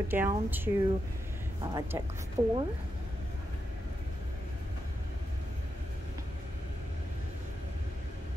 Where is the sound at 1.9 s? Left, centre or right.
Centre.